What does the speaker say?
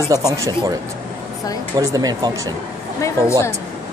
Is the function for it? Sorry? What is the main function? For Main function. What?